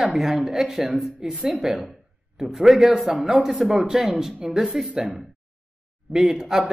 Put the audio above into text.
Behind actions is simple: to trigger some noticeable change in the system. Be it